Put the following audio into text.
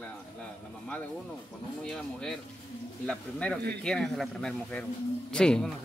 La mamá de uno, cuando uno lleva mujer, la primera que quieren es la primera mujer. Sí.